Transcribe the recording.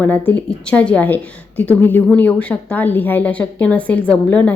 मनातील इच्छा जी आहे ती तुम्ही लिहून येऊ शकता. लिहायला शक्य नसेल, जमलं नाही.